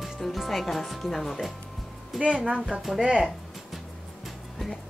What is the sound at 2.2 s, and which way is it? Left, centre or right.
A woman's voice, right.